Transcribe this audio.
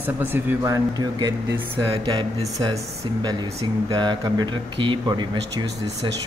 Suppose if you want to get this type this symbol using the computer keyboard, you must use this.